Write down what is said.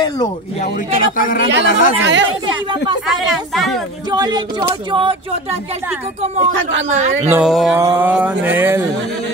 Y ahorita lo está agarrando la raza. ¿Qué iba a pasar eso? Yo traté al tico como otro más. No, Nel.